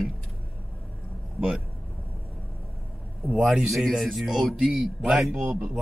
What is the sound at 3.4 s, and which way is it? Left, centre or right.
A man's voice, centre.